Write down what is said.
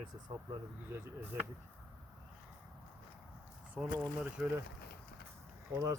Neyse saplarını bir güzelce ezerdik. Sonra onları şöyle onar.